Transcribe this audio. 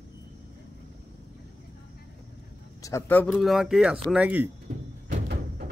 ଛାତ ଉପରକୁ ଜମା କେହି ଆସୁନା କି?